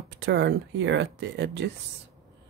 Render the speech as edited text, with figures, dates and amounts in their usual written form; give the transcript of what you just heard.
Upturn here at the edges.